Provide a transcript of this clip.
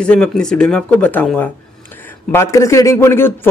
चीज़ें मैं अपनी वीडियो में आपको बताऊंगा। बात करें इसके रेटिंग पॉइंट की,